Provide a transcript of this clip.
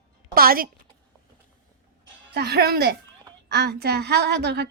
아빠 아직. 자, 여러분들. 아, 자, 하도록 할게요.